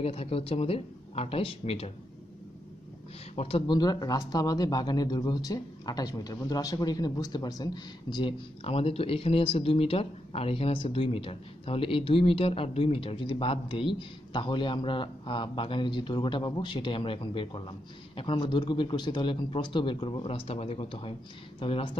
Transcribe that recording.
থাকে হচ্ছে আমাদের 28 মিটার। অর্থাৎ বন্ধুরা, রাস্তা বাদে বাগানের দৈর্ঘ্য হচ্ছে 28 মিটার। বন্ধুরা, আশা করি এখানে বুঝতে পারছেন যে আমাদের তো এখানে আছে 2 মিটার আর এখানে আছে 2 মিটার। তাহলে এই 2 মিটার আর 2 মিটার যদি বাদ দেই তাহলে আমরা বাগানের যে দৈর্ঘ্যটা পাবো সেটাই আমরা এখন বের করলাম। এখন আমরা দৈর্ঘ্য বের করছি, তাহলে এখন প্রস্থ বের করবো রাস্তা বাদে কত হয়। তাহলে রাস্তা